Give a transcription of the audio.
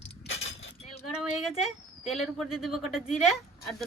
তেল গরম হয়ে গেছে, তেলের উপর দিয়ে দেবো কটা জিরে আর।